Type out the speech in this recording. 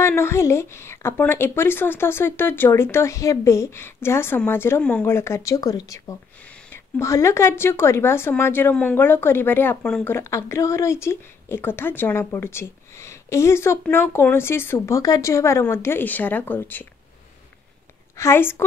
ନହେଲେ ଆପଣ ଏପରି ସଂସ୍ଥା ସହିତ ଜଡ଼ିତ ହେବେ ଯାହା ସମାଜର ମଙ୍ଗଳ କାର୍ଯ୍ୟ କରୁଥିବ। ଭଲ କାର୍ଯ୍ୟ କରିବା, ସମାଜର ମଙ୍ଗଳ କରିବାରେ ଆପଣଙ୍କର ଆଗ୍ରହ ରହିଛି, ଏକଥା ଜଣାପଡ଼ୁଛି। ଏହି ସ୍ୱପ୍ନ କୌଣସି ଶୁଭ କାର୍ଯ୍ୟ ହେବାର ମଧ୍ୟ ଇଶାରା କରୁଛି। ହାଇସ୍କୁଲ।